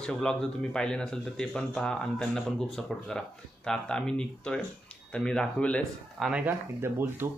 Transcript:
Vlog जर तुम्ही पाहिले नसेल तर ते पण पहा आणि त्यांना पण खूप सपोर्ट करा. तर आता आम्ही निघतोय, तर मी दाखवेलच. आणाय का एकदा बोलतो.